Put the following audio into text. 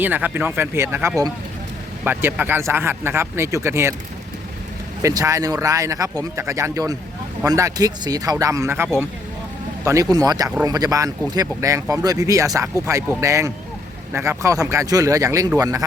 นี้นะครับพี่น้องแฟนเพจนะครับผม บาดเจ็บอาการสาหัสนะครับในจุดเกิดเหตุ เป็นชายหนึ่งรายนะครับ ผมจักรยานยนต์ Honda Click สีเทาดำนะครับผม ตอนนี้คุณหมอจากโรงพยาบาลกรุงเทพปลวกแดงพร้อมด้วยพี่ๆอาสากู้ภัยปลวกแดง นะครับเข้าทำการช่วยเหลืออย่างเร่งด่วนนะครับ